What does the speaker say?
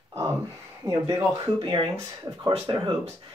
You know, big old hoop earrings. Of course they're hoops.